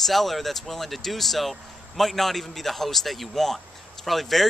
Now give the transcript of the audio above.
Seller that's willing to do so might not even be the house that you want. It's probably very